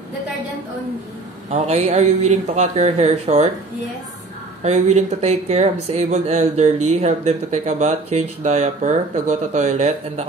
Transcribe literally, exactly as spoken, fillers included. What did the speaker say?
Detergent only. Okay, are you willing to cut your hair short? Yes. Are you willing to take care of disabled elderly, help them to take a bath, change diaper, to go to toilet, and the